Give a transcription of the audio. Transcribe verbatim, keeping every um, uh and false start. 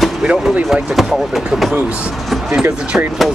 We don't really like to call it the caboose because the train pulls